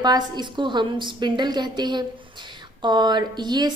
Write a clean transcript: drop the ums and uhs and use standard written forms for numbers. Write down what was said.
पास इसको हम स्पिंडल कहते हैं और ये।